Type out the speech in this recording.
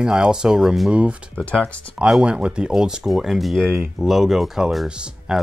I also removed the text. I went with the old school NBA logo colors as